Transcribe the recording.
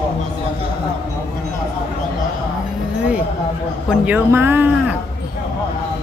เฮ้ย คนเยอะมาก